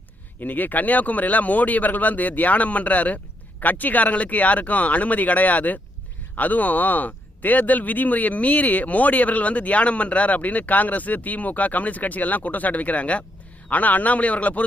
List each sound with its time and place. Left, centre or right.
0.3 s a man's voice: left